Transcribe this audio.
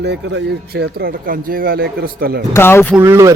Acre ഈ ക്ഷേത്രം അടക്കം 5.25 ഏക്കർ സ്ഥലമാണ്. കാവ് ഫുള്ള്.